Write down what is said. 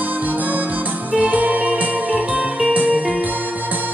(no speech)